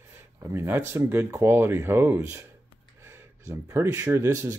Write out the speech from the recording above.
I mean, that's some good quality hose, because I'm pretty sure this is